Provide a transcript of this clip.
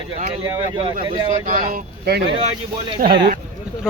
93 રૂપિયા બોલો ભાઈ, 293.